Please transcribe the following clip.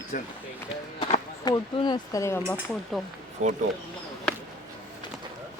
चल. फोटो नसतं रे बाबा, फोटो. फोटो.